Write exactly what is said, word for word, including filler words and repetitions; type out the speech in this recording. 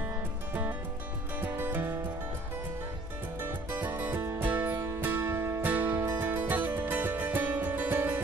(no speech)